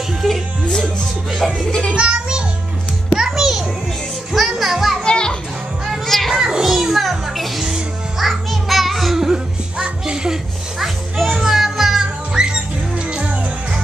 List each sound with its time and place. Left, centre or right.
1.4 s music: centre
2.0 s music: centre
3.2 s music: centre
5.0 s children playing: centre
6.0 s children playing: centre
6.4 s music: centre
9.8 s children playing: right
11.2 s music: centre